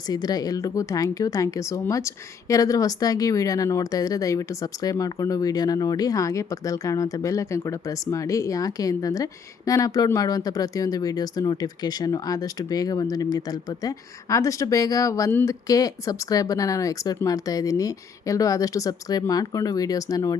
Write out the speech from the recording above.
ಇದ್ರೆ ಎಲ್ರಿಗೂ thank you, thank you so much. ಯಾರಾದರೂ ಹೊಸದಾಗಿ ವೀಡಿಯೋನ ನೋಡ್ತಾ ಇದ್ದರೆ ದಯವಿಟ್ಟು ಸಬ್ಸ್ಕ್ರೈಬ್ ಮಾಡಿಕೊಂಡು ವೀಡಿಯೋನ ನೋಡಿ, ಹಾಗೆ ಪಕ್ಕದಲ್ಲಿ ಕಾಣುವಂಥ ಬೆಲ್ಲೈಕನ್ ಕೂಡ ಪ್ರೆಸ್ ಮಾಡಿ. ಯಾಕೆ ಅಂತಂದರೆ ನಾನು ಅಪ್ಲೋಡ್ ಮಾಡುವಂಥ ಪ್ರತಿಯೊಂದು ವೀಡಿಯೋಸ್ದು ನೋಟಿಫಿಕೇಷನ್ನು ಆದಷ್ಟು ಬೇಗ ಬಂದು ನಿಮಗೆ ತಲುಪುತ್ತೆ. ಆದಷ್ಟು ಬೇಗ 1K ಸಬ್ಸ್ಕ್ರೈಬರ್ನ ನಾನು ಎಕ್ಸ್ಪೆಕ್ಟ್ ಮಾಡ್ತಾ ಇದ್ದೀನಿ. ಎಲ್ಲರೂ ಆದಷ್ಟು ಸಬ್ಸ್ಕ್ರೈಬ್ ಮಾಡಿಕೊಂಡು ವೀಡಿಯೋಸ್ನ ನೋಡಿ.